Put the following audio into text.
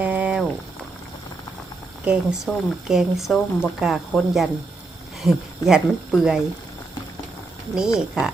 ว แกงส้ม แกงส้ม บ่กล้าคน ย้านมันเปื่อย นี่ค่ะ